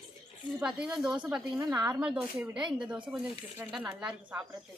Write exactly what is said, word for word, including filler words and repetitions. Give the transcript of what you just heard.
இது பார்த்தீங்கன்னா தோசை பார்த்தீங்கன்னா நார்மல் தோசையை விட இந்த தோசை கொஞ்சம் டிஃப்ரெண்ட்டாக நல்லா இருக்குது சாப்பிட்றதுக்கு.